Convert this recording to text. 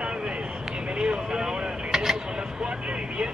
Tardes, bienvenidos a la hora de regreso, son las 4:10.